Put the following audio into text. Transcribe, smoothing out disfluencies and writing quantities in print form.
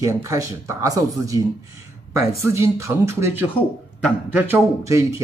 天开始打扫资金，把资金腾出来之后，等着周五这一天。